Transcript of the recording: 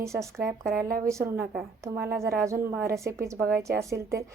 Subscribe करायला विसरू नका. तुम्हाला जर अजून रेसिपीज बघायची असेल तर.